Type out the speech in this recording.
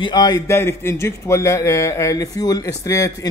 DI direct inject ولا ال fuel straight.